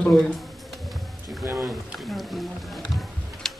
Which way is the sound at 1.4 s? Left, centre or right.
Right.